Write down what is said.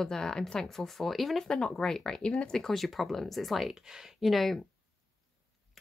I'm thankful for, even if they're not great, right? Even if they cause you problems, it's like, you know,